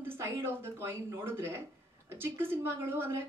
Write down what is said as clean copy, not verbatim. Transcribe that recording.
Side of the coin ನೋಡಿದ್ರೆ ಚಿಕ್ಕ ಸಿನಿಮಾಗಳು ಅಂದ್ರೆ.